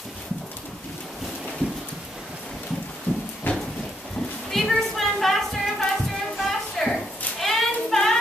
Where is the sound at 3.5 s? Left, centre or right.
Left.